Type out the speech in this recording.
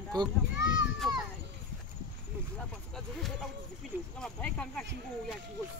Dzimwe dzirapwa, saka dzese dzoda kuti dzipinde, saka mabhaiki anga achingouya achingosiya.